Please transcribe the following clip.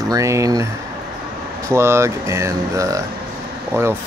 Drain plug and the oil.